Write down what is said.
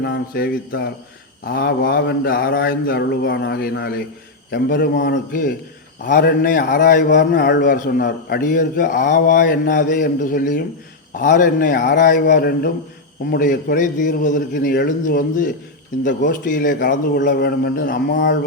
நாம் சேவித்தால் ஆ வாவென்று ஆராய்ந்து அருளுவானாகினாலே எம்பெருமானுக்கு ஆரென்னை ஆராய்வார்னு ஆழ்வார் சொன்னார். அடியேற்கு ஆவா என்னாதே என்று சொல்லியும் ஆரென்னை ஆராய்வார் என்றும் உம்முடைய குறை தீர்வதற்கு நீ எழுந்து வந்து இந்த கோஷ்டியிலே கலந்து கொள்ள வேண்டும் என்று நம்மாழ்வார்.